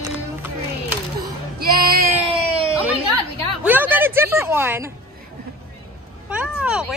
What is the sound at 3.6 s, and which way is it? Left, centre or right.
A woman's voice, centre.